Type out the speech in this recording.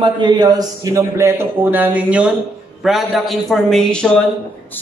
Materials, kinumpleto po namin yon. Product information,